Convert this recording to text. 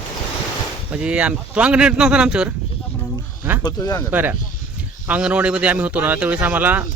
म्हणजे आम्ही तो अंगणवाडीत नव्हता ना आमच्यावर? हां. होतो की अंगणवाडीत. बरं, अंगणवाडीमध्ये आम्ही होतो ना, त्यावेळेस आम्हाला.